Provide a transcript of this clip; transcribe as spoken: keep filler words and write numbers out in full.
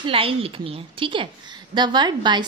Line लिखनी है, ठीक है। The word.